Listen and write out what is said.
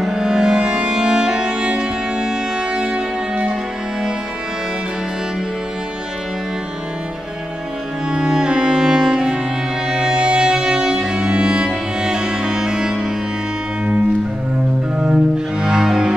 (no speech)